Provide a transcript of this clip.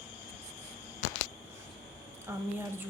আমি আর।